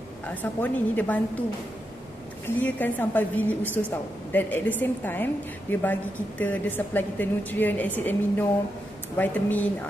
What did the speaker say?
Saponin ni dia bantu clearkan sampai villi usus tau. Dan at the same time, dia bagi kita, dia supply kita nutrien, asid amino, vitamin.